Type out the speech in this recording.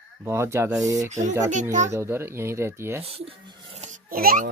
बहुत ज़्यादा ये कहीं जाती नहीं है इधर उधर, यहीं रहती है। और।